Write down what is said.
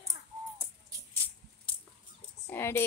There.